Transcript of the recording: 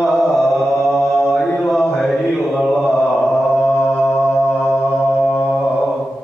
Ilahe illallah.